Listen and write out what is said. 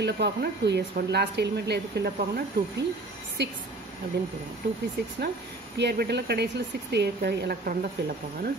Fill up ஆகணும் 2s1. Last எலிமெண்ட்டில் எது fill up ஆகணும் 2p6 அப்படின்னு போடுவோம். 2p6னா பி ஆர்பிட்டலில் கடைசியில் சிக்ஸ்த் எலக்ட்ரான் தான் ஃபில்லப் ஆகணும்.